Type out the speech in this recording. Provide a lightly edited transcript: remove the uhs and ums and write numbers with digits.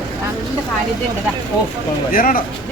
നല്ല സാന്നിധ്യം ഉണ്ട്.